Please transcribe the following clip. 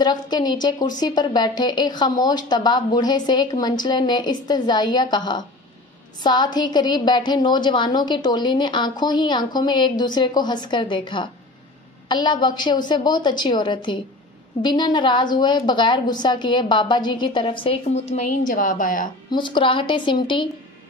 दरख्त के नीचे कुर्सी पर बैठे एक खामोश तबाह बूढ़े से एक मंचले ने इस्तिहज़ाइया कहा। साथ ही करीब बैठे नौजवानों की टोली ने आंखों ही आंखों में एक दूसरे को हंसकर देखा। अल्लाह बख्शे उसे, बहुत अच्छी औरत थी। बिना नाराज हुए, बगैर गुस्सा किए बाबा जी की तरफ से एक मुतमईन जवाब आया। मुस्कुराहटें सिमटी।